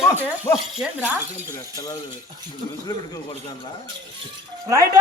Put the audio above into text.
ఏంద్రా? మనుషులు పెట్టుకుని కొడతాను. రైట్.